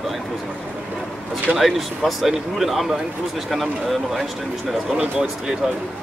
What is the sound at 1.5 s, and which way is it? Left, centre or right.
Speech, centre.